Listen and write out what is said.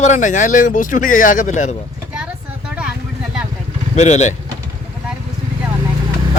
പറയണ്ടേ, ഞാൻ ബൂസ്റ്റ് ഗുളിക ആക്കത്തില്ലായിരുന്നു. വരുമല്ലേ? പിള്ളേർ ബൂസ്റ്റ് കുടിക്കാൻ വന്നേക്കുന്നത്.